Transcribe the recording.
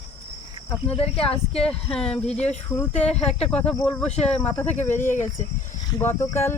আপনাদেরকে আজকে ভিডিও শুরুতে একটা কথা বলবো, সে মাথা থেকে বেরিয়ে গেছে। গতকাল।